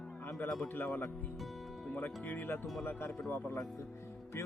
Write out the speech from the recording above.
आंब्याला भट्टी लावावं लागते, तुम्हाला केळीला तुम्हाला कार्पेट वापरावं लागतं.